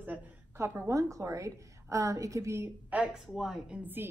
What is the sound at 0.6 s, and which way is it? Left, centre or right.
A woman's voice, right.